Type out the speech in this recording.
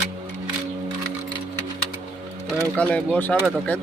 તો એવું કાલે બોસ આવે તો કહેતો.